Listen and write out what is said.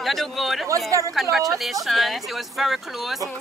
You do good. Was very Congratulations. Close. It was very close.